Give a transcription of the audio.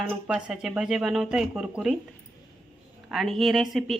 उपवासाचे भजे बनवतोय कुरकुरीत आणि ही रेसिपी.